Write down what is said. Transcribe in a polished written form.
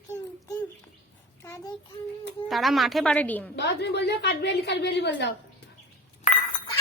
তারা মাঠে পারে ডিম। বাবা, তুমি বল দাও, কাঠবিড়ালি, কাঠবিড়ালি বল দাও।